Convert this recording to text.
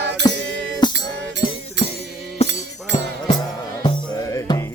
Shri.